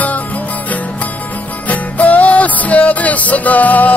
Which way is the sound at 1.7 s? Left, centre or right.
Left.